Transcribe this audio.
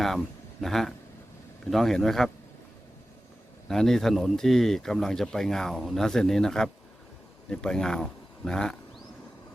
งามนะฮะ พี่น้องเห็นไหมครับ นะนี่ถนนที่กำลังจะไปงาวนะเส้นนี้นะครับ นี่ไปงาวนะฮะ